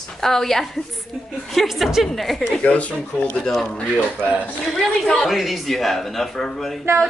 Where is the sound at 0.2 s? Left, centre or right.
Centre.